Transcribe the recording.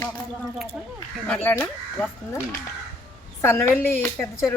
మాట్లాడినా వస్తుందా? సన్నవెల్లి పెద్ద చెరువు.